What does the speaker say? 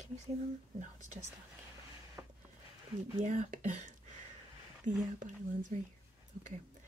Can you see them? No, it's just on camera. The Yap, the Yap Islands right here. Okay.